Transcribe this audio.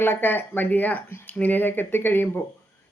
വലിയ നിലയിലേക്ക് എത്തിക്കഴിയുമ്പോൾ.